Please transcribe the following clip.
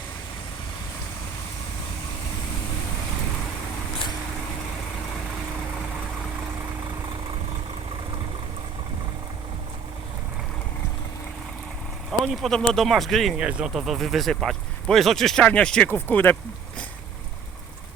A oni podobno do Mash Green jeżdżą to wysypać, bo jest oczyszczalnia ścieków, kurde.